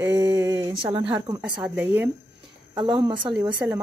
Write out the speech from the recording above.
ان شاء الله نهاركم أسعد الأيام. اللهم صل وسلم.